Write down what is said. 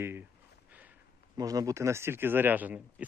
Можна бути настільки зарядженим. І